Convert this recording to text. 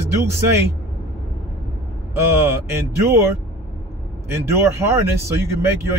Do say, endure hardness so you can make your